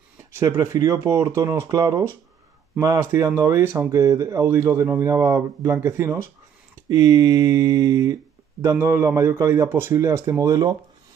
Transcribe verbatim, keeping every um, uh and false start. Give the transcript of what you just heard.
Se prefirió por tonos claros, más tirando a beige, aunque Audi lo denominaba blanquecinos, y dando la mayor calidad posible a este modelo.